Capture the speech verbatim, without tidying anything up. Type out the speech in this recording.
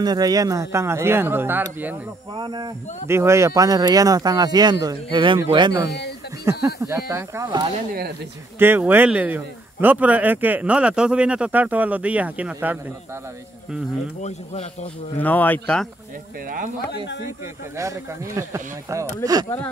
Panes rellenos están haciendo. Dijo ella, panes rellenos están haciendo. Se ven buenos. Ya están cabales, le hubiera dicho. ¿Qué huele, dijo? No, pero es que, no, la Tosu viene a trotar todos los días aquí en la tarde. Uh-huh. No, ahí está. Esperamos que sí, que, que agarre camino, pero no estaba.